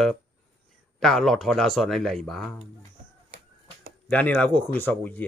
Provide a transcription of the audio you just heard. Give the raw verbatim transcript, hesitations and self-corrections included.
ตาลอทอดาสอนในไหลบา ดานี่เราก็คือสบูเย